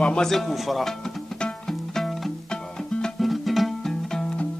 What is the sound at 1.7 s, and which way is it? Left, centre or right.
Music, centre.